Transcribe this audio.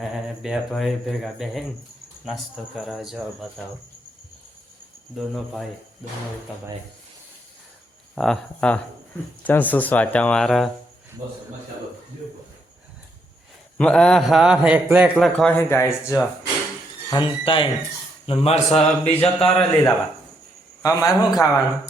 બે ભાઈ ભેગા બહેન નાસ્તો કરે. જો બતાવો, દોનો ભાઈ, દોનો ઉતા ભાઈ. આ આ ચમ શું સ્વાટા મારા? હા, એકલા એકલા ખોય ગાઈસ. જો હંતાઈ માર બીજો તારા લીધા. હા, મારે શું ખાવાનું?